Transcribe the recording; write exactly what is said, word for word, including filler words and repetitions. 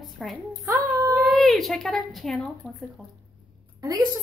Friends. Hi! Check out our channel. What's it called? I think it's just